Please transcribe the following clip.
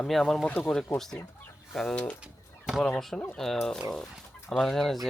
আমি আমার মতো করে করছি, কারো পরামর্শ নেই। আমার এখানে যে।